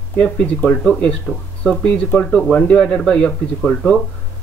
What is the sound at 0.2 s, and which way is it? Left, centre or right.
Speech, centre.